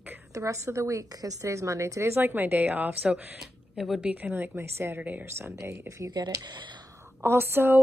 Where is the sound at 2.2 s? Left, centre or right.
Right.